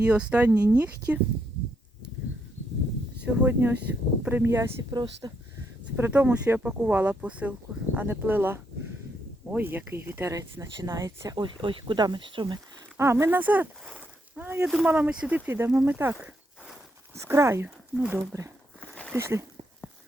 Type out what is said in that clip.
І останні нігті. Сьогодні ось при м'ясі просто. Це при тому, що я пакувала посилку, а не плела. Ой, який вітерець починається. Ой, ой, куди ми? Що ми? А, ми назад. А, я думала, ми сюди підемо, ми так. З краю. Ну, добре. Пішли.